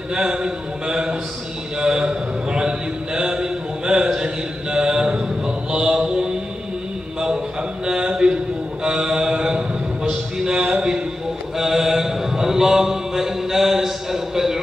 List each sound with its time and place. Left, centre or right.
0.1 s a man's voice: right
5.7 s mantra: right
7.8 s a sound: right
8.8 s mantra: right
10.4 s speech: right
11.5 s a sound: centre